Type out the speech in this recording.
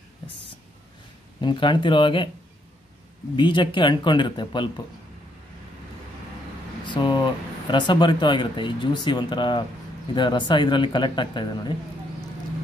S, ನಿಮ್ಗೆ ಕಾಣ್ತಿರೋ ಹಾಗೆ ಬೀಜಕ್ಕೆ ಅಂಟ್ಕೊಂಡಿರುತ್ತೆ ಪಲ್ಪ್. ಸೊ ರಸಭರಿತವಾಗಿರುತ್ತೆ ಈ ಜ್ಯೂಸಿ ಒಂಥರ, ಇದರ ರಸ ಇದರಲ್ಲಿ ಕಲೆಕ್ಟ್ ಆಗ್ತಾ ಇದೆ ನೋಡಿ.